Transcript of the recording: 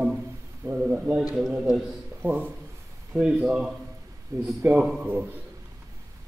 Relevant later, where those trees are, is a golf course.